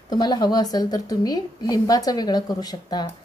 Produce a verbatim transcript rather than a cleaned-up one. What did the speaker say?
तुम्हाला हवं असेल तर तुम्ही लिंबाचं वेगळं करू शकता.